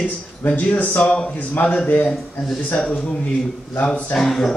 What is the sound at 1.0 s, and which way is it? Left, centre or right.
Speech, left.